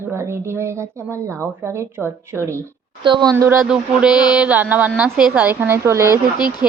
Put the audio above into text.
Ready হয়ে গেছে আমার লাউ শাকের চচ্চড়ি। তো বন্ধুরা, দুপুরে রান্না বান্না শেষ, আর এখানে চলে এসেছি।